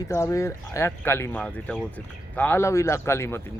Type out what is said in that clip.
কিতাবের এক কালিমা যেটা বলছে তাআলাউ ইলা কালিমাতিন।